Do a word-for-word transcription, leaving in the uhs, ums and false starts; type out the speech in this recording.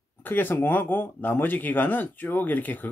크게 성공하고 나머지 기간은 쭉 이렇게.